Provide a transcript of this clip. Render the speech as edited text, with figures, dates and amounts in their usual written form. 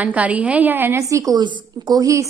जानकारी है या एनएसई को ही।